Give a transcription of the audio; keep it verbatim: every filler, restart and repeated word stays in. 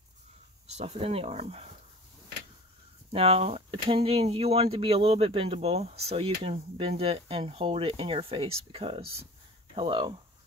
Stuff it in the arm. Now, depending, you want it to be a little bit bendable so you can bend it and hold it in your face because, hello.